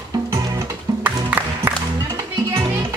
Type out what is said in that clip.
Remember the big ending?